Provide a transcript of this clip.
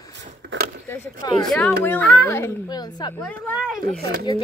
There's a car. Yeah, Waylon, stop. Okay, you're